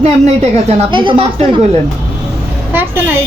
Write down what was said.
এমনি টাকা চান, আপনি তো মাত্রই কইলেন। কাটছে না।